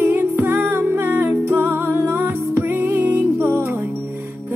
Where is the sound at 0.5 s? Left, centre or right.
Right.